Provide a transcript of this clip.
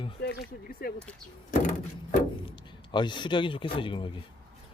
새 것을 이게 새 것을. 아, 수리하기 좋겠어 지금 여기.